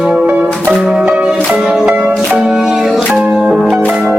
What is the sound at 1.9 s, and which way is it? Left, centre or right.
Music, right.